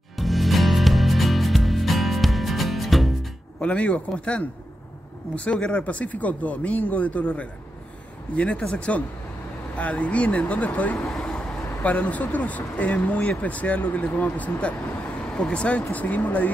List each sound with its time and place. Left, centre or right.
0.2 s music: centre
3.6 s speech: centre
11.1 s vehicle: centre
11.8 s speech: left
15.2 s speech: centre; by 16.5 s left